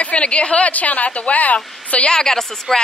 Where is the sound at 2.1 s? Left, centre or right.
Centre.